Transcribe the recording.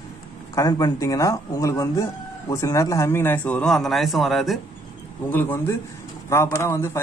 Connect பண்ணிட்டீங்கன்னா உங்களுக்கு வந்து ஒரு சில நேரத்தில் ஹம்மிங் நாய்ஸ் வரும், அந்த நாய்ஸும் வராது. உங்களுக்கு வந்து ப்ராப்பராக வந்து.